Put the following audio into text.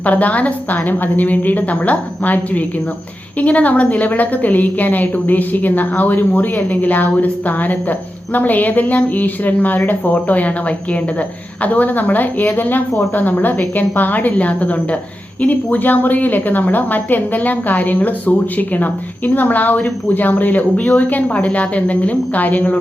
പ്രധാന സ്ഥാനം അതിനു വേണ്ടിയിട്ട് നമ്മൾ മാറ്റിവെക്കുന്നു. ഇങ്ങനെ നമ്മൾ നിലവിളക്ക് തെളിയിക്കാനായിട്ട് ഉദ്ദേശിക്കുന്ന ആ ഒരു മുറി അല്ലെങ്കിൽ ആ ഒരു സ്ഥാനത്ത് നമ്മൾ ഏതെല്ലാം ഈശ്വരന്മാരുടെ ഫോട്ടോയാണ് വയ്ക്കേണ്ടത്, അതുപോലെ നമ്മൾ ഏതെല്ലാം ഫോട്ടോ നമ്മൾ വെക്കാൻ പാടില്ലാത്തതുണ്ട്, ഇനി പൂജാമുറിയിലൊക്കെ നമ്മൾ മറ്റെന്തെല്ലാം കാര്യങ്ങൾ സൂക്ഷിക്കണം, ഇനി നമ്മൾ ആ ഒരു പൂജാമുറിയിൽ ഉപയോഗിക്കാൻ പാടില്ലാത്ത എന്തെങ്കിലും കാര്യങ്ങളുണ്ടോ.